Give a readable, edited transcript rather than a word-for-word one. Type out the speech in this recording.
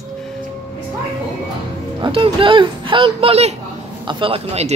It's quite cool. I don't know. Help, Molly. I feel like I'm not in